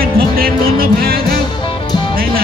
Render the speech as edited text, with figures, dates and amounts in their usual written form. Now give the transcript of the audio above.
ทองแดงนนทภาครับ ในหล